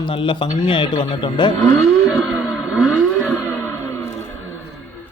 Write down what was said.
നല്ല ഭംഗിയായിട്ട് വന്നിട്ടുണ്ട്.